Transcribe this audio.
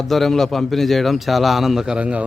ఆధ్వర్యంలో పంపిణీ చేయడం చాలా ఆనందకరంగా.